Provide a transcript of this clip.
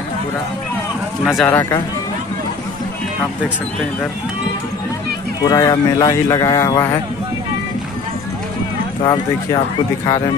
पूरा नज़ारा का आप देख सकते हैं, इधर पूरा यह मेला ही लगाया हुआ है। तो आप देखिए, आपको दिखा रहे हैं।